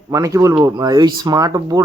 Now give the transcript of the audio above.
মানে কি বলবো, ওই স্মার্ট বোর্ড।